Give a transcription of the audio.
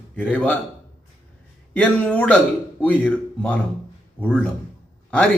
இறைவா, என் உடல், உயிர், மனம், உள்ளம்.